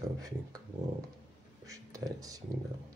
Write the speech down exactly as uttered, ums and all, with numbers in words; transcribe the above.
Something. Wow, she dancing now.